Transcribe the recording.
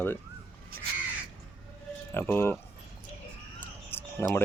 അപ്പോൾ നമ്മുടെ.